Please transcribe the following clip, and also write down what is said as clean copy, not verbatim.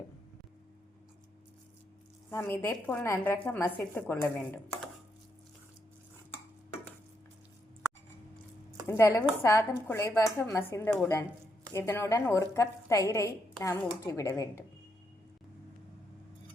நாம் இதே போல் நன்றாக மசித்து கொள்ள வேண்டும். இந்த அளவு சாதம் குழைவாக மசிந்தவுடன் இதனுடன் 1 கப் தயிரை நாம் ஊற்றிவிட வேண்டும்.